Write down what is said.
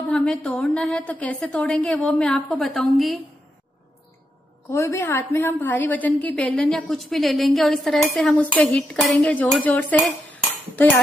अब हमें तोड़ना है तो कैसे तोड़ेंगे वो मैं आपको बताऊंगी। कोई भी हाथ में हम भारी वजन की बेलन या कुछ भी ले लेंगे और इस तरह से हम उस पर हिट करेंगे जोर जोर से, तो।